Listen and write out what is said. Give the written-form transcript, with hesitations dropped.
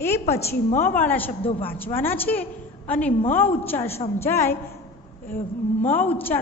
એ પછી મ વાળા શબ્દો વાંચવાના છે અને મ ઉચ્ચાર સમજાય, મ ઉચ્ચાર.